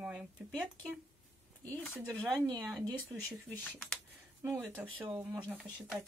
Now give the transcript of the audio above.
Пипетки и содержание действующих веществ. Ну, это все можно посчитать.